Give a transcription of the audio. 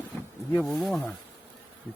Є волога.